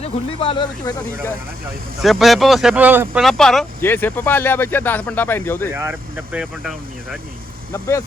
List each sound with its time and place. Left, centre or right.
0.0 s speech: centre
2.0 s speech: centre
5.7 s speech: centre
7.7 s speech: centre